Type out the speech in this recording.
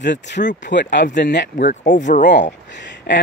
the throughput of the network overall. And